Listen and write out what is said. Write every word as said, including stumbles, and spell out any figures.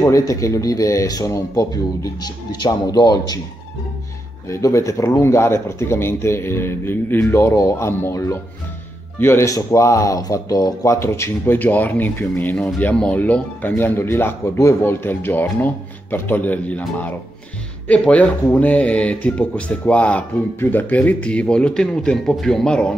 Volete che le olive sono un po' più, diciamo, dolci, eh, dovete prolungare praticamente eh, il, il loro ammollo. Io adesso qua ho fatto quattro cinque giorni più o meno di ammollo, cambiandogli l'acqua due volte al giorno per togliergli l'amaro. E poi alcune, eh, tipo queste qua più, più d'aperitivo, le ho tenute un po' più marroni.